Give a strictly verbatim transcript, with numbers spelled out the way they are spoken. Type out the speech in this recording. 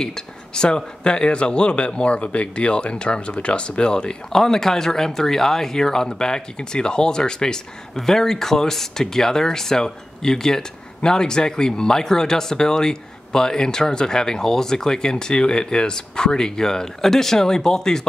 So that is a little bit more of a big deal in terms of adjustability. On the Kizer M three i here on the back, you can see the holes are spaced very close together, so you get not exactly micro adjustability, but in terms of having holes to click into, it is pretty good. Additionally, both these